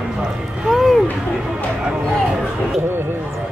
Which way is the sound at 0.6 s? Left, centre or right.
Centre.